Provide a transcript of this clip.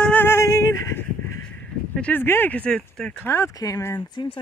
Which is good because the clouds came in. Seems